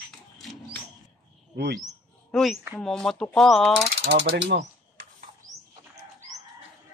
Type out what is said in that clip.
Uy. Uy, namamato ka ah. Ah, baril mo.